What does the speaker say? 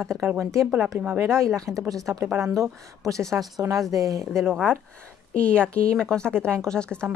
Acerca el buen tiempo, la primavera, y la gente pues está preparando pues esas zonas del hogar. Y aquí me consta que traen cosas que están